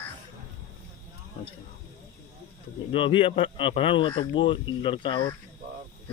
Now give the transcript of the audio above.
अच्छा, तो जो अभी अपहरण हुआ तो वो लड़का और?